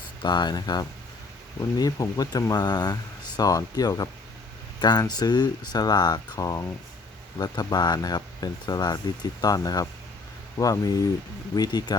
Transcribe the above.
สไตล์นะครับ วันนี้ผมก็จะมาสอนเกี่ยวกับ การซื้อสลากของ รัฐบาลนะครับ เป็นสลากดิจิตอลนะครับ ว่ามีวิธีการ